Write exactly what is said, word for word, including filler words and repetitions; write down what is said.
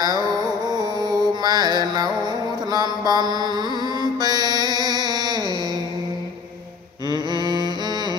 ម៉ែនៅថ្នមបំពេ។